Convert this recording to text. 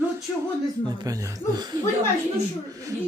Ну от чого, не знаю. Непонятно. Ну, понімаєш, ну що,